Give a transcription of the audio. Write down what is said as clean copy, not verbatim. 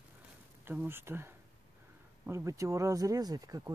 Потому что, может быть, его разрезать какой.